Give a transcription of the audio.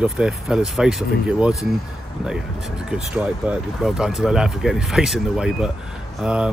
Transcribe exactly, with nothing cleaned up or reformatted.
Off their fella's face, I think mm. it was, and you know, this was a good strike, but well done to the lad for getting his face in the way. But um,